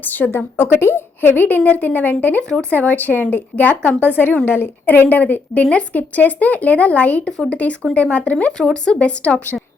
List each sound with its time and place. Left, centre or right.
0.0 s a woman's voice: left
2.5 s speech: centre
2.7 s a woman's voice: left